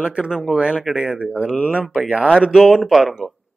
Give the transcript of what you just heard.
விளக்குறது உங்க வேலை கிடையாது. அதெல்லாம் இப்ப யாருதோன்னு பாருங்க.